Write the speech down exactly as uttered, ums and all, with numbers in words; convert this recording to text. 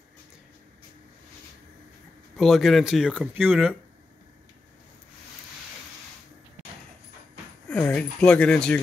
Plug it into your computer. All right, plug it into your